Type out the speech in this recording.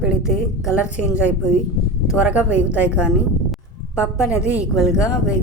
పెడితే colour change అయిపోయి త్వరగా వేగుతాయి, కానీ పప్పు అనేది ఈక్వల్గా.